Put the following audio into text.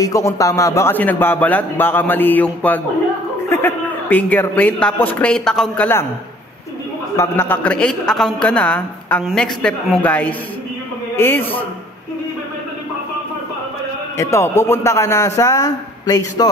Ko kung tama ba kasi nagbabalat, baka mali yung pag fingerprint. Tapos create account ka lang. Pag naka-create account ka na, ang next step mo guys is ito, pupunta ka na sa Play Store.